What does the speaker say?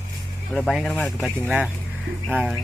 இவ்வளோ பயங்கரமாக இருக்குது பார்த்தீங்களா?